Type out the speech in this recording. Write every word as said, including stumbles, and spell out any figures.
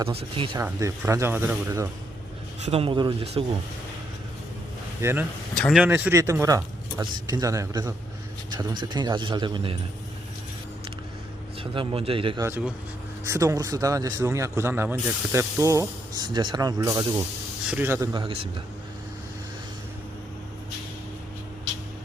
자동 세팅이 잘 안 돼요. 불안정하더라고요. 그래서 수동 모드로 이제 쓰고, 얘는 작년에 수리했던 거라 아주 괜찮아요. 그래서 자동 세팅이 아주 잘 되고 있네, 얘는. 천상 뭐 이제 이렇게 가지고 수동으로 쓰다가 이제 수동이 고장 나면 이제 그때 또 이제 사람을 불러가지고 수리라든가 하겠습니다.